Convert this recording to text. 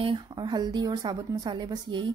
और हल्दी और साबुत मसाले, बस यही।